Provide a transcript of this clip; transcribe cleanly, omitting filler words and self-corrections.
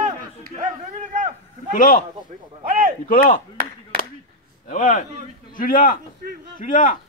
Nicolas. Nicolas. Eh ouais. Julien. Julien.